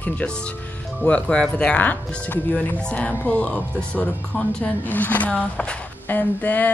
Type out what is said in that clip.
Can just work wherever they're at. Just to give you an example of the sort of content in here. And then